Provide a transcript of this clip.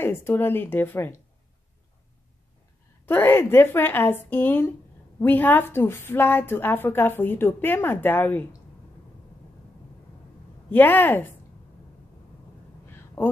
Is totally different. Totally different as in we have to fly to Africa for you to pay my dowry. Yes.